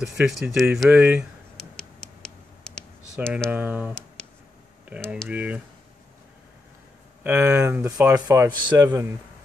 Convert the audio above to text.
The 50DV, sonar, down view, and the 557.